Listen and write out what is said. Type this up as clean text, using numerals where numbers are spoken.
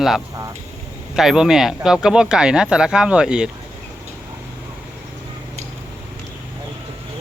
หลับ ไก่บ่แม่ก็บ่ไก่นะสารคามร้อยเอ็ด